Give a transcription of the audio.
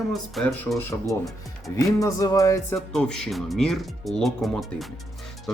З першого шаблону. Він називається товщиномір локомотивний.